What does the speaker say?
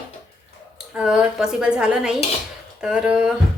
Possible झालं नाही. तर.